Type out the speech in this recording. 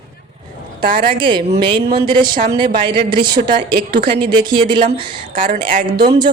তার আগে মেইন মন্দিরের সামনে বাইরের দৃশ্যটা একটুখানি দেখিয়ে দিলাম, কারণ একদম।